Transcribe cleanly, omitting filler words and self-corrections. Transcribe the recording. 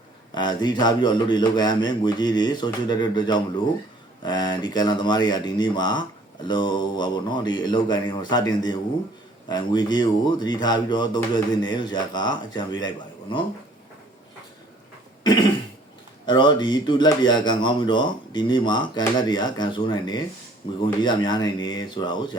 သတိထားပြီးတော့အလုပ်တွေလုပ်ကြရမယ်ငွေကြေးတွေဆုံးရှုံးတတ်တဲ့အတွက်ကြောင့်မလို့အဲဒီကံလာသမားတွေကဒီနေ့မှာအလုပ်ဟာပေါ့နော်ဒီအလုပ်ကံတွေကိုစတင်သင့်ဘူး။ငွေကြေးကိုသတိထားပြီးတော့သုံးစွဲသင့်တယ်လို့ဆရာကအကြံပေးလိုက်ပါတယ်ပေါ့နော်အဲ့တော့ဒီတူလက်တရားကံကောင်းပြီးတော့ဒီနေ့မှာကံလတ်တရားကံဆိုးနိုင်တယ်ငွေကုန်ကြေးကျများနိုင်တယ်ဆိုတာကိုဆရာ။